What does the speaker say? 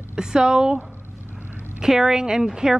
So caring and careful.